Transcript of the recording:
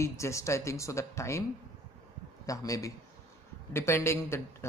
Just I think so the time, yeah, maybe depending the